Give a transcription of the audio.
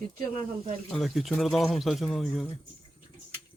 കിച്ചു അങ്ങനെ സംസാരിക്കും. അല്ല, കിച്ചുവിന്റെ അടുത്താണോ സംസാരിച്ചെന്ന് നോക്കിയത്.